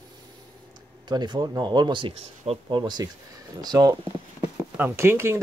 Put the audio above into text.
24, no, almost 6, almost 6. So I'm kinking.